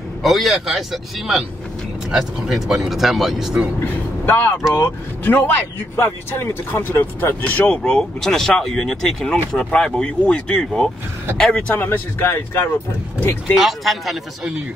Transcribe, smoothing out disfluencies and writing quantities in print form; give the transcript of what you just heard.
Oh yeah, 'cause I said, see man, I used to complain to Bunny all the time about you still. Nah, bro. Do you know why? You, bruv, you're telling me to come to the show, bro. We're trying to shout at you and you're taking long to reply, bro. You always do, bro. Every time I message guys, guy takes days. Out Tantan if it's only you.